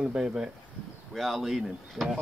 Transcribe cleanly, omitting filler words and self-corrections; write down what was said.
Going to be a bit. We are leaning. Yeah.